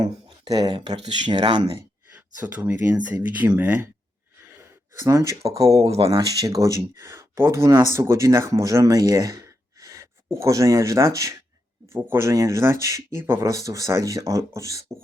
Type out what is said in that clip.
Te praktycznie rany, co tu mniej więcej widzimy, schnąć około 12 godzin. Po 12 godzinach możemy je ukorzeniać dać i po prostu wsadzić.